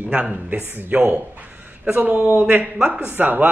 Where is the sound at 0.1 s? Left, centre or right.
Right.